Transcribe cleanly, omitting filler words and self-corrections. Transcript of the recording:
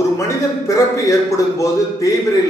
ஒரு மனிதன் பிறப்பு ஏற்படும் போது தேய்பிறை.